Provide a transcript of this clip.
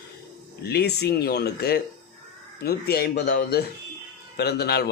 லீ சிங் யோனுக்கு 150வது பிறந்தநாள்.